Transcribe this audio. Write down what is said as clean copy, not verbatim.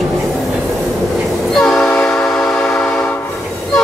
(no speech)